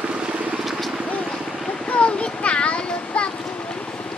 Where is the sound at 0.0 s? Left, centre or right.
Right.